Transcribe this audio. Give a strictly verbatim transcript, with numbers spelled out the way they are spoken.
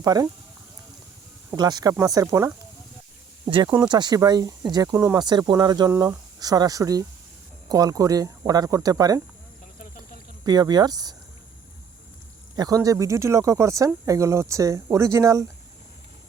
পারেন glass cup মাছের পোনা। যে কোনো চাষি ভাই যে কোনো মাছের পোনার জন্য সরাসরি কল করে অর্ডার করতে পারেন। প্রিয় ভিউয়ার্স, এখন যে ভিডিওটি লক্ষ্য করছেন, এগুলো হচ্ছে অরিজিনাল।